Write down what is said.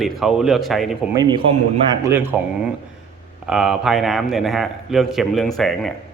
ลิตเขาเลือกใช้นี่ผมไม่มีข้อมูลมากเรื่องของ พายน้ำเนี่ยนะฮะเรื่องเข็มเรืองแสงเนี่ย